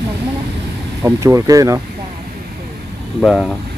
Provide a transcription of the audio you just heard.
អ៊ំជួលគេណោះបាទ។